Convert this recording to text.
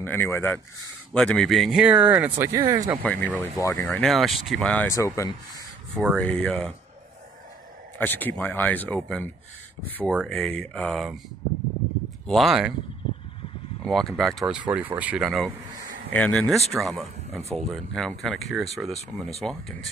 Anyway, that led to me being here, and it's like, yeah, there's no point in me really vlogging right now. I should keep my eyes open for a live. I'm walking back towards 44th Street on Oak, and then this drama unfolded. Now I'm kind of curious where this woman is walking.